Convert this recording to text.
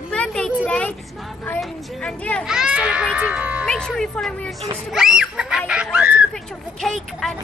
Birthday today, and yeah, celebrating. Make sure you follow me on Instagram. I took a picture of the cake and.